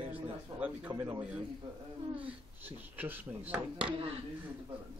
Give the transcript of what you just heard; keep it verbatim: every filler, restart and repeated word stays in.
Let me come in on my own. But, um, See, trust me, see. No, development.